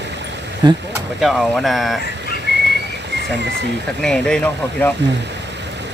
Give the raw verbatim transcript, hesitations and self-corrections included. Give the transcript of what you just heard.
ฮะ พระเจ้าเอาอันน่ะ สังกะสีคักแน่ด้วยเนาะพ่อพี่น้อง อืม.